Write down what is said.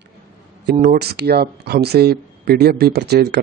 इन notes की आप हमसे PDF भी परचेज कर।